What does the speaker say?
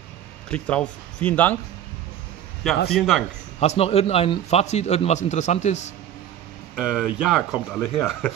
Klickt drauf. Vielen Dank. Ja, vielen Dank. Hast du noch irgendein Fazit, irgendwas Interessantes? Ja, kommt alle her.